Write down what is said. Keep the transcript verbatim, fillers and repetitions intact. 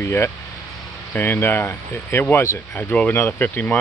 Yet, and uh, it, it wasn't. I drove another fifty miles.